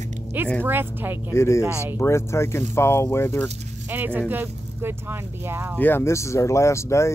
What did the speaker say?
It's breathtaking. It is breathtaking fall weather. And it's a good time to be out. Yeah, and this is our last day.